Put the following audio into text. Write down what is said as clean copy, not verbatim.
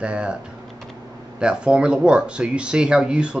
That formula works. So you see how useful